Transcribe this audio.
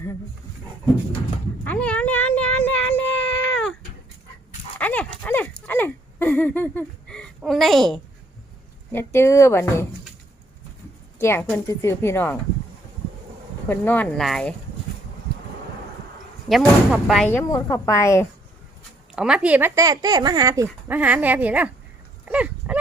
อะไรอะไรอะไรอะไรอะไร อะไรอะไรอะไร นี่ อย่าจื้อบัดนี้ แกล้งเพิ่นซื่อๆพี่น้อง เพิ่นนอนหลาย อย่ามุดเข้าไปอย่ามุดเข้าไป ออกมาพี่มาแตะเตะมาหาพี่มาหาแม่พี่แล้ว อะไรอะไร